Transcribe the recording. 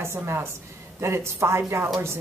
SMS that it's $5.